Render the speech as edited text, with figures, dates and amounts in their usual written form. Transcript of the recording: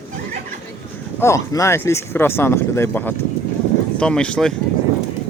О, навіть львівських круасанах людей багато. То ми йшли.